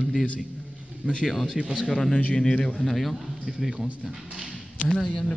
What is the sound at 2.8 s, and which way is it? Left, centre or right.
Speech, centre.